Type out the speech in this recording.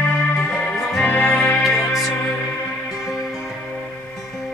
Where no one gets hurt.